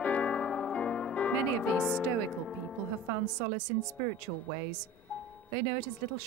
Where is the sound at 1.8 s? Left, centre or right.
Centre.